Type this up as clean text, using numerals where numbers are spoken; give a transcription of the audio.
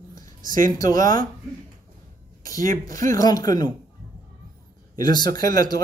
C'est une Torah qui est plus grande que nous. Et le secret de la Torah,